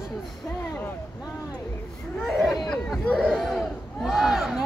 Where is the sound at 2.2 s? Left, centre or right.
Centre.